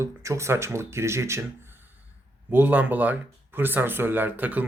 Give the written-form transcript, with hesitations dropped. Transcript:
Çok saçmalık gireceği için bu lambalar, pır sensörler takılmış.